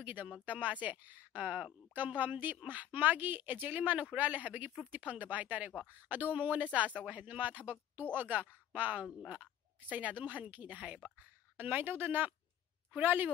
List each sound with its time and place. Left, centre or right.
0.0 s speech: right
1.4 s speech: right
2.0 s speech: right
11.5 s speech: right